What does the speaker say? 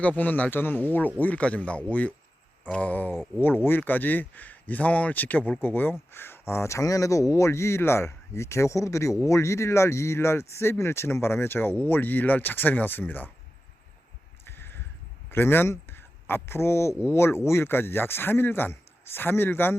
제가 보는 날짜는 5월 5일까지입니다. 5월 5일까지 이 상황을 지켜볼 거고요. 작년에도 5월 2일 날 이 개호루들이 5월 1일 날 2일 날 세빈을 치는 바람에 제가 5월 2일 날 작살이 났습니다. 그러면 앞으로 5월 5일까지 약 3일간.